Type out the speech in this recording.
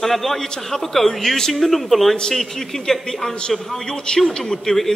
And I'd like you to have a go using the number line, see if you can get the answer of how your children would do it in.